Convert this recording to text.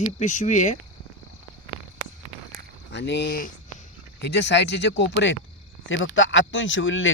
ही पिशवी आहे आणि हे जे साईडचे जे कोपरे आहेत ते फक्त आतून शिवलेले.